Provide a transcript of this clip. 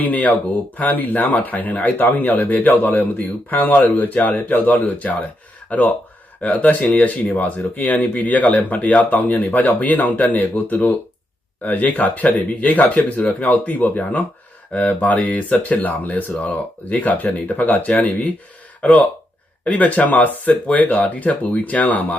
နှစ်ယောက်ကိုဖမ်းပြီးလမ်းမှာထိုင်ခိုင်းတာ။အဲ့သားမီးနှစ်ယောက်လည်းဘယ်ပျောက်သွားလဲမသိဘူး။ဖမ်းသွားတယ်လို့ကြားတယ်ပျောက်သွားတယ်လို့ကြားတယ်အဲ့တော့အသက်ရှင်လျက်ရှိနေပါစေတော့ KNY PDF ကလည်းမတရားတောင်းညံ့နေဘာကြောင့်ဘရင်အောင်တက်နေကိုသူတို့ရိတ်ခါဖြတ်နေပြီ။ရိတ်ခါဖြတ်ပြီဆိုတော့ခင်ဗျားတို့သိပေါ့ဗျာနော်။အဲဘာတွေဆက်ဖြစ်လာမလဲဆိုတော့ရိတ်ခါဖြတ်နေတစ်ဖက်ကကြမ်းနေပြီ။အဲ့တော့အဲ့ဒီဘက်ခြမ်းမှာစစ်ပွဲကဒီထက်ပိုပြီးကြမ်းလာမှာ။